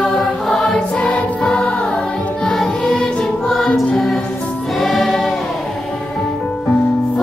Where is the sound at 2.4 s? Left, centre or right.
Centre.